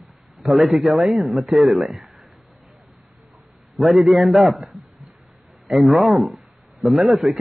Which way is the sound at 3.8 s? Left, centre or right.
Centre.